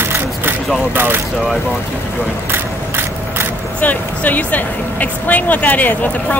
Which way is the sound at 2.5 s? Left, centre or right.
Right.